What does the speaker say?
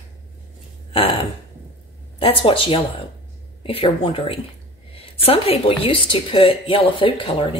That's what's yellow, if you're wondering. Some people used to put yellow food coloring.